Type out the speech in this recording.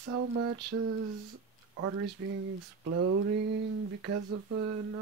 So much as arteries being exploding because of an